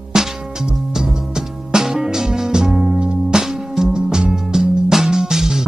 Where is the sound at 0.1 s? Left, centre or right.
Centre.